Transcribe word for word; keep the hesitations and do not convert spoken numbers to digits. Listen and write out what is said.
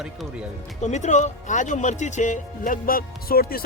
Recovery આવી ગઈ. તો મિત્રો, આ જો મરચી છે લગભગ સોળથી.